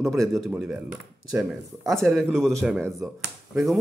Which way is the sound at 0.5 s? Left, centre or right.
Centre.